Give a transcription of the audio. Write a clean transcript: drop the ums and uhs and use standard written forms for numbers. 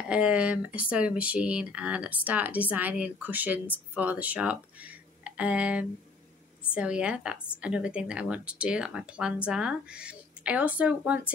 A sewing machine and start designing cushions for the shop. So yeah, that's another thing that I want to do, that my plans are. I also want to